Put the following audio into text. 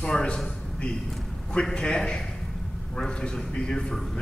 Far as the quick cash, royalties will be here for